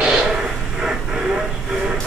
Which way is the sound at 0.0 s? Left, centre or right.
Centre.